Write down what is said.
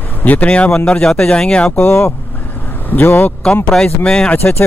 जितने आप अंदर जाते जाएंगे आपको जो कम प्राइस में अच्छे अच्छे